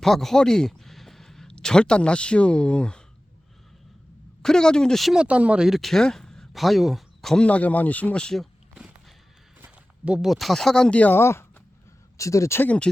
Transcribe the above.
박 허리 절단 났시오. 그래가지고 이제 심었단 말이야. 이렇게 봐요. 겁나게 많이 심었시오. 뭐 다 사간디야. 지들이 책임지.